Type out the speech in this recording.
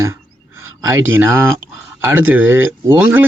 ஆயிட்டீங்கன்னா அடுத்தது உங்களுக்கு.